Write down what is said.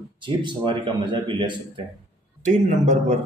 Jeep सवारी का मजा भी ले सकते हैं। 3 नंबर पर।